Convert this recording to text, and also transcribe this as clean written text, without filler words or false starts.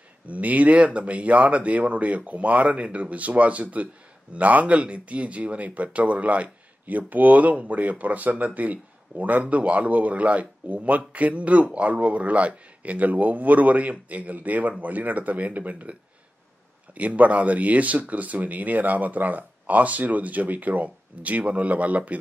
நீரே அந்த மெய்யான தேவனுடைய குமாரன் என்று விசுவாசித்து நாங்கள் நித்திய ஜீவனை பெற்றவர்களாய் எப்போதும் உம்முடைய பிரசன்னத்தில் உணர்ந்து வாழ்பவர்களாய் உமக்கென்று வாழ்பவர்களாய் எங்கள் ஒவ்வொருவரையும் எங்கள் தேவன் வழிநடத்த வேண்டும் என்று இன்பநாதர் இயேசு கிறிஸ்துவின் இனிய நாமத்தினால் ஆசீர்வதி ஜெபிக்கிறோம் ஜீவனுள்ள வல்ல பிதாவே.